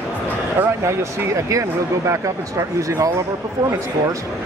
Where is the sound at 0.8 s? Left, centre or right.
Right.